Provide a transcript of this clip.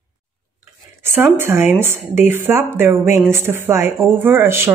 Sometimes they flap their wings to fly over a short